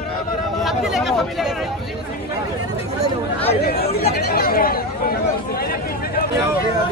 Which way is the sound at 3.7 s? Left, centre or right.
Left.